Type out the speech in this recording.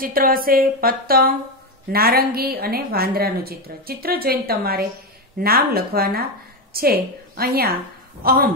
ચિત્ર હશે, પતંગ, નારંગી અને વાંદરાનું ચિત્ર. ચિત્ર જોઈને તમારે નામ લખવાના છે. અહીંયા અહમ.